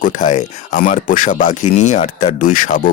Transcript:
কোথায়? আমার পোষা বাঘিনী আর তার দুই শাবক।